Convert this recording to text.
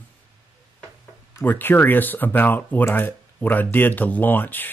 Were curious about what I did to launch.